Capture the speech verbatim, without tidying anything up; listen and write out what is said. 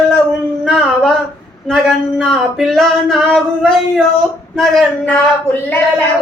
ఉన్నావా నగన్న పిల్ల నాగువయ్యో నగన్న. పుల్లల.